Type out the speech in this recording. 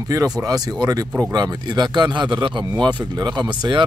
Computer for us, he already programmed it. إذا كان هذا الرقم موافق لرقم السيارة.